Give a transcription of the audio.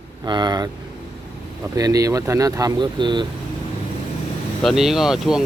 ประเพณีวัฒนธรรมก็คือ ตอนนี้ก็ช่วง